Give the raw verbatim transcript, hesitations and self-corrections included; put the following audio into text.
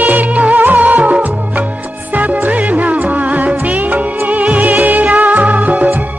को सपना तेरा।